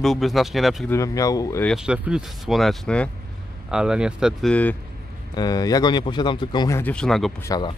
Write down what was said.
Byłby znacznie lepszy, gdybym miał jeszcze filtr słoneczny, ale niestety ja go nie posiadam, tylko moja dziewczyna go posiada.